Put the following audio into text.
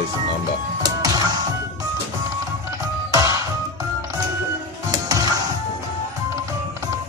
Number.